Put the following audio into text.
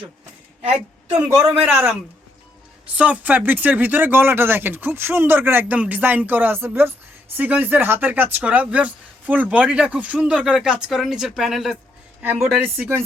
একদম গরমের আরাম, সফট ফ্যাব্রিক্সের ভিতরে গলাটা দেখেন খুব সুন্দর করে একদম ডিজাইন করা আছে ভিউয়ার্স, সিকোয়েন্সের হাতের কাজ করা ভিউয়ার্স, ফুল বডিটা খুব সুন্দর করে কাজ করা, নিচের প্যানেলটা এমব্রয়ডারি সিকোয়েন্স।